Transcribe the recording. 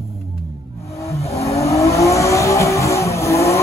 (no speech)